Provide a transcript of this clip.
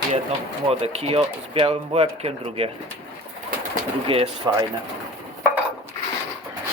Jedno młode kijo z białym łebkiem, drugie jest fajne.